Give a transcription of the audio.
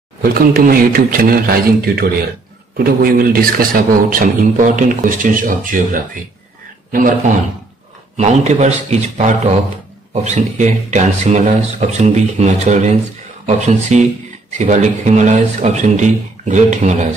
Welcome to my YouTube channel Rising Tutorial. Today we will discuss about some important questions of geography. Number 1. Mount Everest is part of option A Trans Himalayas, option B Himachal Range, option C Shivalik Himalayas, option D Great Himalayas.